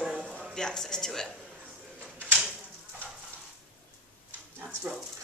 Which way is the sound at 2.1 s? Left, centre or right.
Right.